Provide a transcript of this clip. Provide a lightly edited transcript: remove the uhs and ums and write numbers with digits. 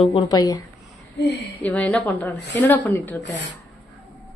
ஒரு பையன். இவன் என்ன பண்றான்? என்னடா பண்ணிட்டு இருக்க?